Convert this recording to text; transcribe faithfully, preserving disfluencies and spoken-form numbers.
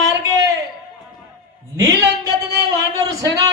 માર્ગે નીલંગદને વાનર સેના.